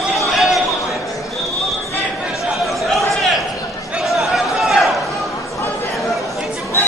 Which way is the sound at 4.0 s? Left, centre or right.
Centre.